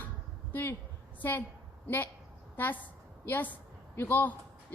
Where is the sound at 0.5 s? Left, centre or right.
Left.